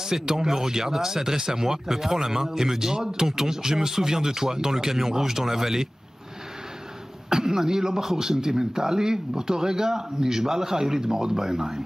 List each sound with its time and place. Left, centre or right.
0.0 s speech: centre
7.2 s speech: centre